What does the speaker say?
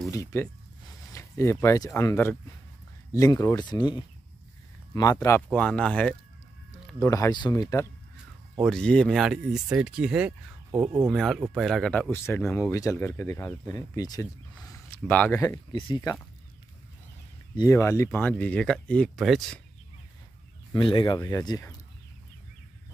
दूरी पे। ये पैच अंदर लिंक रोड से नहीं, मात्र आपको आना है 200-250 मीटर। और ये म्याड़ इस साइड की है और वो म्याड़ वो पैरा कटा उस साइड में, हम वो भी चल करके दिखा देते हैं। पीछे बाग है किसी का। ये वाली 5 बीघे का एक पैच मिलेगा भैया जी।